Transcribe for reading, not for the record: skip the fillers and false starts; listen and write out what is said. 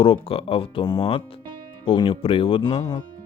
Коробка автомат, повноприводна.